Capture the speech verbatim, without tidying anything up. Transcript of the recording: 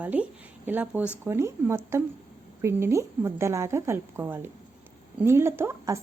ఇలా పోసుకొని మొత్తం పిండిని ముద్దలాగా కలుపుకోవాలి. నీళ్ళతో.